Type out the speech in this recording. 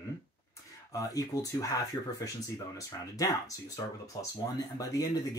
Equal to half your proficiency bonus rounded down. So you start with a +1, and by the end of the